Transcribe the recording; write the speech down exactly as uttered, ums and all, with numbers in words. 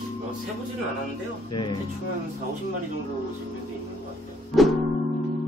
어, 세보지는 않았는데요. 네. 대충 한 사오십 마리 정도 지금 현재 있는 것 같아요.